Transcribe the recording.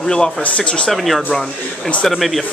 Reel off a 6 or 7 yard run instead of maybe a